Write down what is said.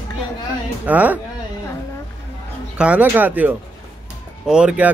हाँ, खाना खाते हो? और क्या?